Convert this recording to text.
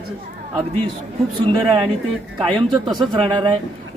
अगदी खूप सुंदर आहे आणि ते कायमचं तसंच राहणार आहे.